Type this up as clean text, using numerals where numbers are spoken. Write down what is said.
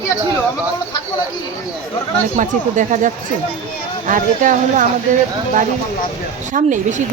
অনেক মাছই তো দেখা যাচ্ছে। আর এটা হলো আমাদের বাড়ির সামনেই, বেশি।